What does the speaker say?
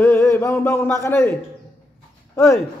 Bangun, bangun, makan, eh. Hei.